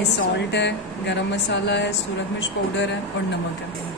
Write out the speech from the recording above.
Salt है, गरम मसाला है, सुरख मिर्च पाउडर है और नमक है।